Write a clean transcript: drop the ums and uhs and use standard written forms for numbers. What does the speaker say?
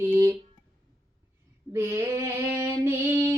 બેની.